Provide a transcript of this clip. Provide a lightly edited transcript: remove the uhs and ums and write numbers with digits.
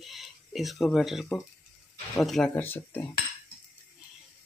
इसको बैटर को पतला कर सकते हैं।